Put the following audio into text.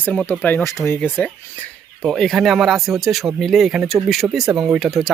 মতো প্রায় নষ্ট হয়ে গেছে। তো এখানে আমার আছে হচ্ছে সব মিলে এখানে 2400 পিস এবং ওইটাতে হচ্ছে।